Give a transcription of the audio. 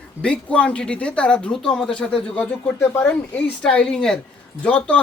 Big কোয়ান্টিটিতে, তারা দ্রুত আমাদের সাথে যোগাযোগ করতে পারেন। এই স্টাইলিংয়ের যত